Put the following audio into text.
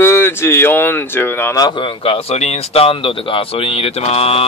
9時47分、ガソリンスタンドでガソリン入れてま。